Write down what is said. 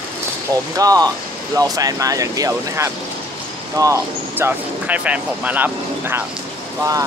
ผมก็รอแฟนมาอย่างเดียวนะครับ ก็จะให้แฟนผมมารับนะครับ ว่า